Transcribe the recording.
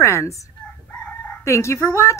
Friends. Thank you for watching.